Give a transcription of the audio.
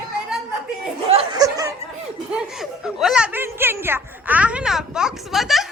ઓલા બેન કેમ ગયા? આ હે ને બોક્સ બધા.